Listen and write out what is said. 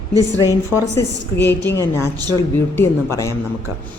This rain forest is creating a natural beauty എന്ന് പറയാം നമുക്ക്.